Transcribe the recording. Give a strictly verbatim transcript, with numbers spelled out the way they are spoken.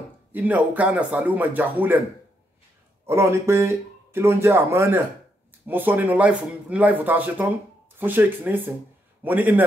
Innahu kana saluma jahulan. Ọlọ́run ní pé kí ló ń jẹ́ àmánà? Mo sọ nínú láìfù tá a ṣe tán fún sheikh nísìn, mo ní inna.